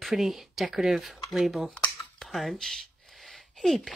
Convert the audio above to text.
Pretty decorative label punch. Hey,